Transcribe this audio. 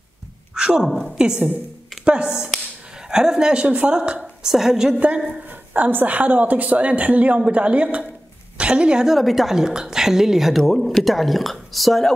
شرب اسم بس. عرفنا إيش الفرق؟ سهل جدا. امسح هذا واعطيك سؤالين تحل لي إياهم بتعليق، تحل لي هدول بتعليق، تحل لي هدول بتعليق. السؤال.